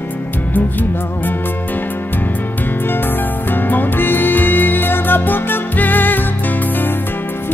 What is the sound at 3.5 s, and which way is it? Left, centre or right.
Music, left.